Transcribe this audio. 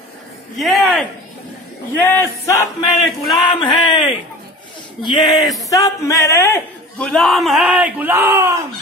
ये सब मेरे गुलाम है, ये सब मेरे गुलाम है, गुलाम।